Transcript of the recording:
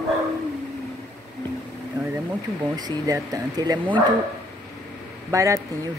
Olha, é muito bom esse hidratante. Ele é muito baratinho.